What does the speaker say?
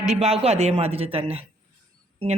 അടിഭാഗം അതേമാതിരി തന്നെ. ഇങ്ങനെ.